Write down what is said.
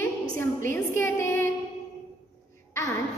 उसे हम प्लेन्स कहते हैं। एंड